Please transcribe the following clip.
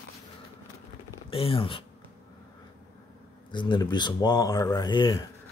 Bam. This is gonna be some wall art right here.